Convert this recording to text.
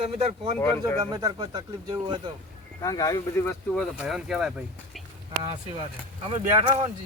તમે તાર ફોન કરજો ગમે તાર કોઈ તકલીફ જેવું હોય તો. કારણ કે આવી બધી વસ્તુ હોય તો ભયાન કહેવાય ભાઈ. હા, સાચી વાત છે. અમે બેઠા હોય ને.